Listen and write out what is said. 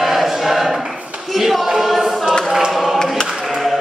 Kifosztod a